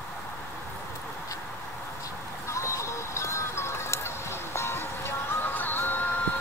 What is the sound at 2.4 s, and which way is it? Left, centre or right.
Music, left.